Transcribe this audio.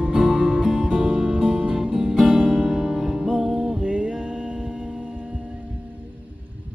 À Montréal.